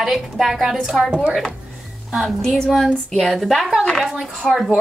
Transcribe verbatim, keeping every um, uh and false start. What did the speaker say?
Attic background is cardboard. Um, these ones, yeah, the backgrounds are definitely cardboard.